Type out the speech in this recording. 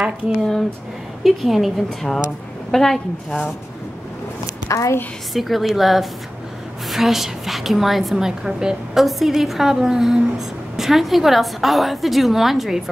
Vacuumed. You can't even tell, but I can tell. I secretly love fresh vacuum lines in my carpet. OCD problems. I'm trying to think what else. Oh, I have to do laundry for